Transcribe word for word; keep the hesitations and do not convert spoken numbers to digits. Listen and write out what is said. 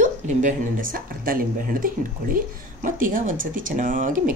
ಲಿಂಬೆಹಣ್ಣಿನ ರಸ ಅರ್ಧ ಲಿಂಬೆಹಣ್ಣದು ಹಿಂಡ್ಕೊಳ್ಳಿ. ಮತ್ತೀಗ ಒಂದು ಸತಿ ಚೆನ್ನಾಗಿ ಮಿಕ್ಸ್.